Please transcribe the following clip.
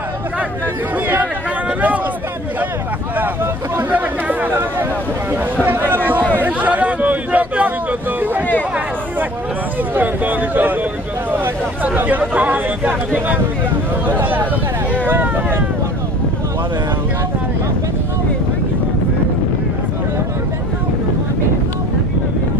What else?